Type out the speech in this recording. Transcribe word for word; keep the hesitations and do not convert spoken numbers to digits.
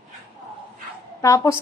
Tapos,